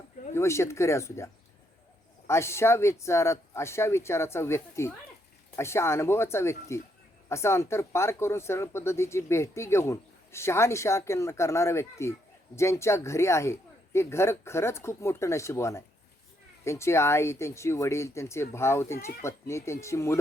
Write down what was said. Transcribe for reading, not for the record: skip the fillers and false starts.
किंवा शेतकरी असू द्या, अशा विचाराचा व्यक्ती, अशा अनुभवाचा व्यक्ती, असा अंतर पार करून सरळ पद्धतीची भेटी घेऊन शहानिशा करणारा व्यक्ती ज्यांच्या घरी आहे, ते घर खरंच खूप मोठं नशीबवान आहे. त्यांची आई, त्यांची वडील, त्यांचे भाव, त्यांची पत्नी, त्यांची मुलं.